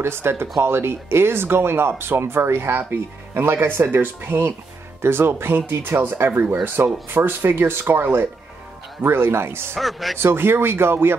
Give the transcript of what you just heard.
Notice that the quality is going up, so I'm very happy. And like I said, there's paint, there's little paint details everywhere. So first figure, Scarlett, really nice. Perfect. So here we go. We have